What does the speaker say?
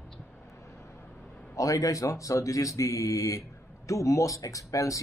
Okay guys, no? So this is the two most expensive.